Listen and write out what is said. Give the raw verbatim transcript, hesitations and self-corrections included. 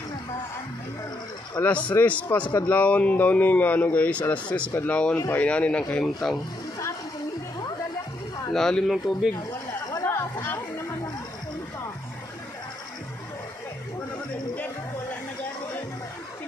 Alas tres pa sa kadlawon daw ni nga ano guys, alas tres sa kadlawon pa inani ng kahimtang. Lalim ng tubig. Wala sa akin naman ang punta. Wala na gani.